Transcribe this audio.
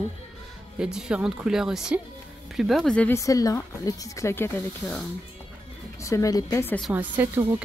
Il y a différentes couleurs aussi. Plus bas, vous avez celle-là, les petites claquettes avec semelle épaisse, elles sont à 7,90 €.